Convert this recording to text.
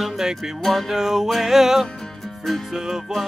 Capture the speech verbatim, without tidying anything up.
Make me wonder where the fruits of what.